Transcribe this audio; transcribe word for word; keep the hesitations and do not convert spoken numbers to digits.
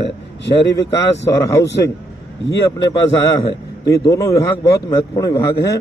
है, शहरी विकास और हाउसिंग, ये अपने पास आया है। तो ये दोनों विभाग बहुत महत्वपूर्ण विभाग हैं।